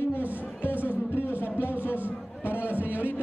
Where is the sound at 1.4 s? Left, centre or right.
Left.